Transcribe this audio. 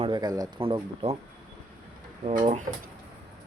ಮಾಡಬೇಕಲ್ಲ ಹತ್ಕೊಂಡು ಹೋಗ್ಬಿಟ್ಟು. ಸೊ.